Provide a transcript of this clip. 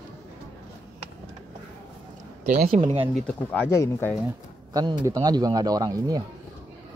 Kayaknya sih mendingan ditekuk aja ini kayaknya. Kan di tengah juga nggak ada orang ini ya.